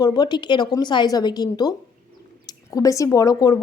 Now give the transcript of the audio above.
করব, ঠিক এরকম সাইজ হবে কিন্তু, খুব বেশি বড় করব।